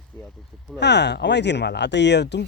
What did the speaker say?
ते आता ते फुलं. हां, माहिती आहे ना मला. आता हे तुमचं.